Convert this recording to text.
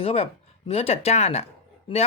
เนื้อแบบเนื้อจัดจ้านอะ